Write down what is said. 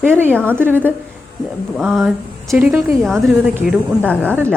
വേറെ യാതൊരുവിധ ചെടികൾക്ക് യാതൊരുവിധ കേടും ഉണ്ടാകാറില്ല.